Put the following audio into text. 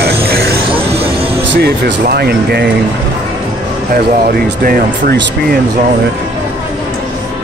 See if his lion game has all these damn free spins on it.